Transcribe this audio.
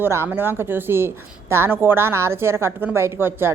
రాముని వంక చూసి తాను కూడా నారచీర కట్టుకుని బయటకు వచ్చాడు.